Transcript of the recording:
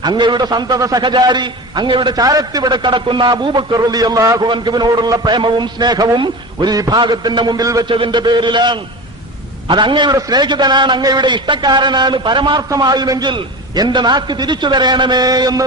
അങ്ങയുടെ സന്തത സഹചാരി, അങ്ങയുടെ ചാരത്തിവിടെ കടക്കുന്ന അബൂബക്കർ റളിയല്ലാഹു അൻഹുവിനോടുള്ള പ്രേമവും സ്നേഹവും ഒരു വിഭാഗത്തിന്റെ മുമ്പിൽ വെച്ചതിന്റെ പേരിലാണ്. അത് അങ്ങയുടെ സ്നേഹിതനാണ്, അങ്ങയുടെ ഇഷ്ടക്കാരനാണ് പരമാർത്ഥമായുമെങ്കിൽ എന്റെ നാക്ക് തിരിച്ചു തരണമേ എന്ന്.